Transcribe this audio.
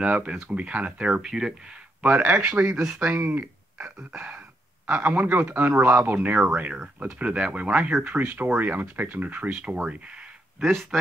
Up and it's going to be kind of therapeutic. But actually, this thing, I want to go with unreliable narrator. Let's put it that way. When I hear true story, I'm expecting a true story. This